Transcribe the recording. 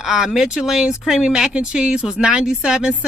Micheline's creamy mac and cheese was 97 cents.